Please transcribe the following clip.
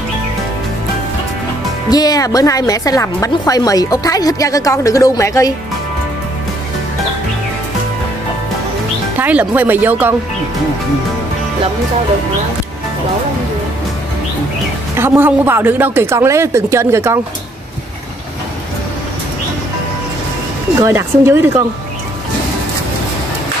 Yeah, bữa nay mẹ sẽ làm bánh khoai mì. Út Thái thịt ra coi con, đừng có đu mẹ coi. Thái lụm khoai mì vô con. Lụm sao được hả? Không, không có vào được đâu kìa con, lấy từng trên kìa con. Rồi đặt xuống dưới đi con.